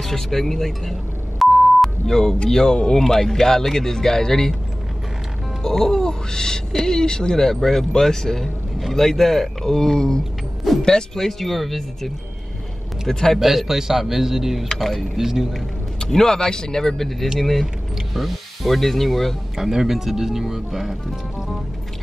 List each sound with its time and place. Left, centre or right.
0.0 s speech: centre
1.4 s a sound: centre
2.0 s speech: centre
5.6 s speech: centre
11.1 s speech: centre
13.1 s speech: centre
13.4 s speech: centre
14.8 s speech: centre
15.1 s speech: centre
15.5 s speech: centre
19.5 s speech: centre